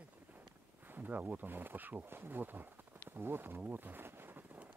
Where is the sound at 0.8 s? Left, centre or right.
Right.